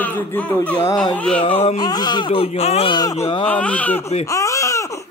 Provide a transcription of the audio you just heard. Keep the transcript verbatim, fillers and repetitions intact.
Chiquito, ya, ya, mi chiquito, ya, ya, mi Pepe.